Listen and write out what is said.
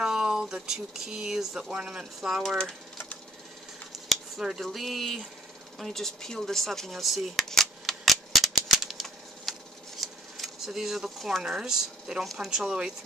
The two keys, the ornament flower, fleur-de-lis. Let me just peel this up and you'll see. So these are the corners. They don't punch all the way through.